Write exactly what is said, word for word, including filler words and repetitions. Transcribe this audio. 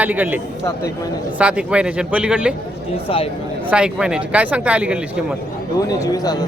अलीकडले? सात एक महिन्याचे. सात एक महिन्याचे. आणि पलीकडले? ती सहा एक महिन्याची. सहा एक महिन्याचे. काय सांगता अलीकडलीची किंमत? दोन्हीची वीस हजार.